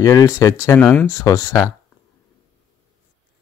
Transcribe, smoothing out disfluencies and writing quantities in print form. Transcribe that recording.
13채는 소사.